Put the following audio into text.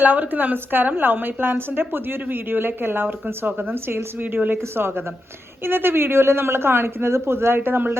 എല്ലാവർക്കും നമസ്കാരം. Love my പ്ലാന്റ്സിന്റെ പുതിയൊരു വീഡിയോയിലേക്ക് എല്ലാവർക്കും സ്വാഗതം. സെയിൽസ് വീഡിയോയിലേക്ക് സ്വാഗതം. ഇന്നത്തെ വീഡിയോയിൽ നമ്മൾ കാണിക്കുന്നത് പുതുതായിട്ട് നമ്മളുടെ